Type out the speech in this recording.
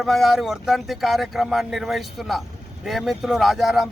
గారి వర్ధంతి కార్యక్రమాన్ని నిర్వహిస్తున్న ప్రియమిత్రులు రాజారాం.